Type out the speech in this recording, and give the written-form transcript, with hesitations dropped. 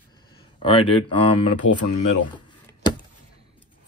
All right, dude. I'm going to pull from the middle.